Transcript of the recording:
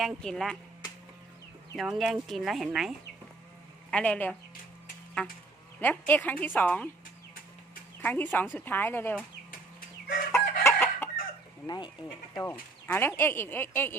ย่งกินละ น้องแย่งกินแล้วเห็นไหม อ่ะเร็วเร็ว อ่ะเร็วเอ๊ะครั้งที่สอง ครั้งที่สองสุดท้ายเร็วๆ เห็นไหมเอ๊ะโต้งเอาเร็วเอ๊ะอีกเอ๊ะเอ๊ะอีก